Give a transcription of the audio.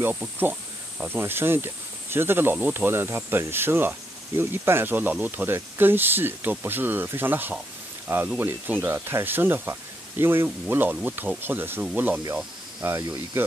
苗不壮啊，种的深一点。其实这个老芦头呢，它本身啊，因为一般来说老芦头的根系都不是非常的好啊。如果你种的太深的话，因为无老芦头或者是无老苗啊，有一个。